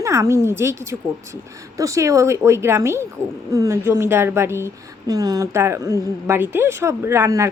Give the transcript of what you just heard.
না, আমি নিজেই কিছু করছি। তো সে ওই গ্রামেই জমিদার বাড়ি, তার বাড়িতে সব রান্নার।